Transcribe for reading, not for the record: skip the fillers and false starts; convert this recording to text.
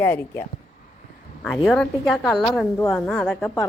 വിചാരിക്കാം. അരിയൊറട്ടിക്ക് ആ കളർ എന്തുവാന്ന് അതൊക്കെ.